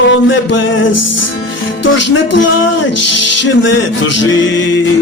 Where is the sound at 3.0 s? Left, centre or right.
Left.